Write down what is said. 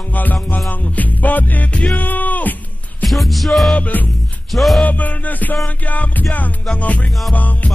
Along, along. But if you should trouble the Stern Gang, gang, down bring a bang.